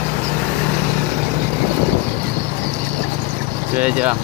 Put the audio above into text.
Ghê chưa?